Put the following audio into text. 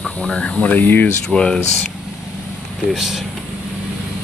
Corner. And what I used was this.